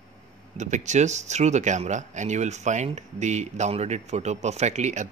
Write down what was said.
the pictures through the camera and you will find the downloaded photo perfectly at